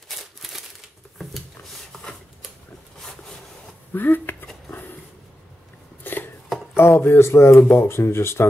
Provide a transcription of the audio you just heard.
Obviously, I have a box and just stand.